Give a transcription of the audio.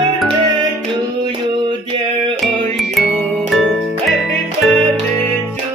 Birthday to you, dear Oyo. Happy birthday to